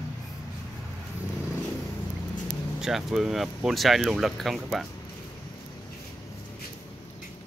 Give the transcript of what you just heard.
Chà, vườn bonsai lùng lực không các bạn.